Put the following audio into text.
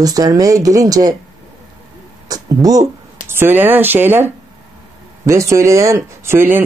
Göstermeye gelince bu söylenen şeyler ve söylenen.